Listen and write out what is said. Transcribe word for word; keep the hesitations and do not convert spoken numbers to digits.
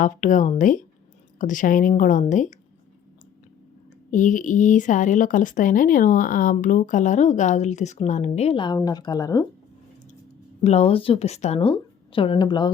సాఫ్ట్గా ఉంది, కొద్ది షైనింగ్ కూడా ఉంది. ఈ ఈ శారీలో కలిస్తేనే నేను ఆ బ్లూ కలరు గాజులు తీసుకున్నానండి, lavender colour. Blouse చూపిస్తాను చూడండి. బ్లౌజ్.